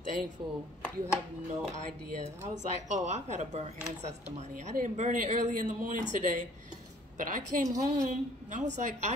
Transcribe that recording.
Thankful. You have no idea. I was like, oh, I gotta burn ancestor money. I didn't burn it early in the morning today, but I came home and I was like, I